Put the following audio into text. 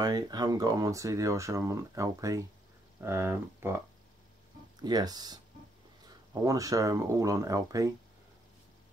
I haven't got them on CD, I'll show them on LP. But yes, I want to show them all on LP.